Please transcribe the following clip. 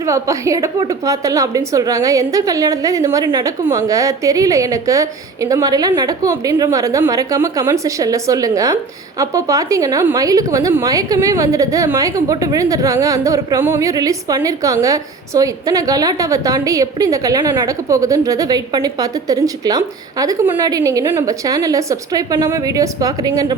வாப்பா எடை போட்டு பார்த்தலாம் அப்படின்னு சொல்கிறாங்க. எந்த கல்யாணத்துல இந்த மாதிரி நடக்குமாங்க தெரியல எனக்கு. இந்த மாதிரிலாம் நடக்கும் அப்படின்ற மாதிரி இருந்தால் மறக்காமல் கமெண்ட் செஷனில் சொல்லுங்கள். அப்போ பார்த்தீங்கன்னா மயிலுக்கு வந்து மயக்கமே வந்துடுது, மயக்கம் போட்டு விழுந்துடுறாங்க. அந்த ஒரு ப்ரமோவையும் ரிலீஸ் பண்ணியிருக்காங்க. ஸோ இத்தனை கலாட்டாவை தாண்டி எப்படி இந்த கல்யாணம் நடக்க போகுதுன்றதை வெயிட் பண்ணி பார்த்து தெரிஞ்சுக்கலாம். அதுக்கு முன்னாடி நீங்கள் இன்னும் நம்ம சேனலை சப்ஸ்கிரைப் பண்ணாமல் வீடியோஸ் பார்க்குறீங்கன்ற